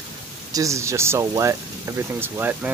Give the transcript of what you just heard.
This is just so wet. Everything's wet, man.